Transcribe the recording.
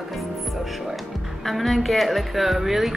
Because it's so short. I'm gonna get like a really